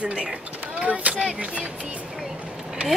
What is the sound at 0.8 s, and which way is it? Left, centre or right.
Speech, right.